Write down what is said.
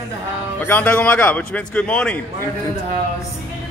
Magandang umaga, which means good morning. Martin in the house.